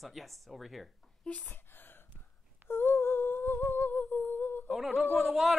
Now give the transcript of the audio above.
Yes, over here. You see? Ooh. Oh no, don't go in the water!